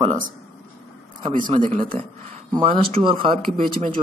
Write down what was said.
Plus. अब इसमें देख लेते हैं -2 और 5 के बीच में जो।